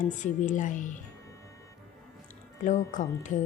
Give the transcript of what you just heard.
ศิวิไล โลกของเธอ